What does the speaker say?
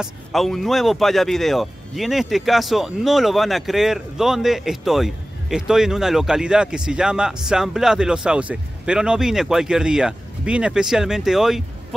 A un nuevo Payavideo. Y en este caso no lo van a creer dónde estoy. Estoy en una localidad que se llama San Blas de los Sauces. Pero no vine cualquier día. Vine especialmente hoy.